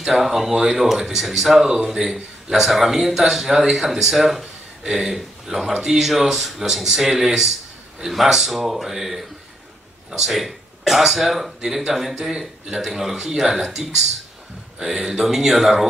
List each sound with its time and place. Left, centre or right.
0.0 s speech: centre
0.5 s speech: centre
0.7 s speech: centre